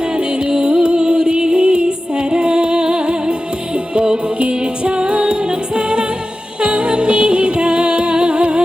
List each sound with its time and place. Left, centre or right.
0.6 s music: right
4.4 s music: right